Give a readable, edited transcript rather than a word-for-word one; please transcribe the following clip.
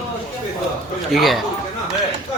이게.